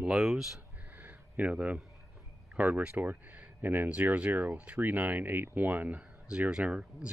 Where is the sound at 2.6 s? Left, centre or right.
Right.